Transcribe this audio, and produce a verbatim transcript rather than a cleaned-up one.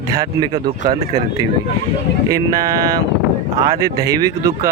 ಆಧ್ಯಾತ್ಮಿಕ ದುಃಖ ಅಂತ ಕರಿತೀವಿ. ಇನ್ನು ಆದಿ ದೈವಿಕ ದುಃಖ.